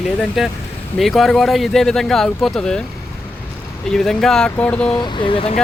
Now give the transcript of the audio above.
లేదంటే మీ కారు కూడా ఇదే విధంగా ఆగిపోతుంది. ఈ విధంగా ఆగకూడదు. ఈ విధంగా.